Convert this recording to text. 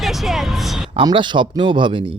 আমরা স্বপ্নেও ভাবিনি।